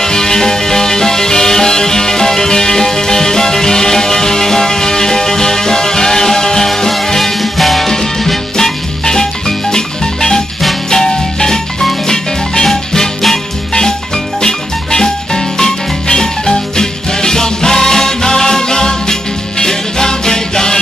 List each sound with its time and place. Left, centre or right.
0.0 s music: centre
7.3 s music: centre